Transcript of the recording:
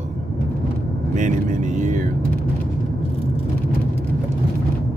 Many, many years.